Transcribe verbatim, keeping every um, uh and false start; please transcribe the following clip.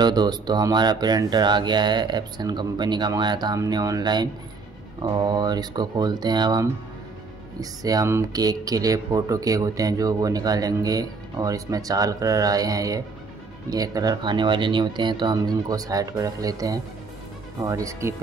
Hello दोस्तों, हमारा printer आ गया है। एप्सन कंपनी का मंगाया था हमने ऑनलाइन, और इसको खोलते हैं अब हम। इससे हम केक के लिए फ़ोटो केक होते हैं जो वो निकालेंगे। और इसमें चार कलर आए हैं। ये ये कलर खाने वाले नहीं होते हैं, तो हम इनको साइड पर रख लेते हैं। और इसकी।